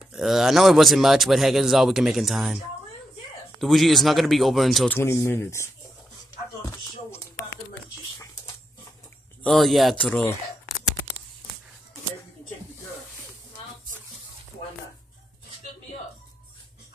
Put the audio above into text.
I know it wasn't much, but heck, it is all we can make in time. Luigi is not gonna be over until 20 minutes. I thought the show was about the magician. Oh yeah, true. Maybe you can take the girl. Why not? You stood me up.